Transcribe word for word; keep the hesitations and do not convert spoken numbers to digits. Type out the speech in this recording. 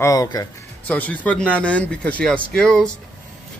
Oh, okay. So she's putting that in because she has skills.